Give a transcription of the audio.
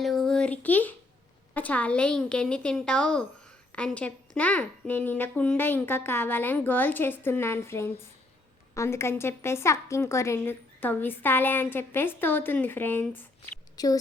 ఊరికి చాలే ఇంకెన్ని తింటావు అని చెప్పినా నేను వినకుండా ఇంకా కావాలని గోల్ చేస్తున్నాను ఫ్రెండ్స్. అందుకని చెప్పేసి అక్క ఇంకో రెండు తవ్విస్తాలే అని చెప్పేసి తవ్వుతుంది ఫ్రెండ్స్.